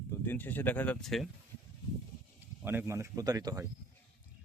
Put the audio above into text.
তো দিন শেষে দেখা যাচ্ছে অনেক মানুষ প্রতারিত হয়।